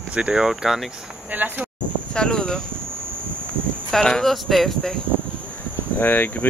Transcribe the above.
Seht ihr überhaupt gar nichts. Saludo. Saludos desde. Grüße.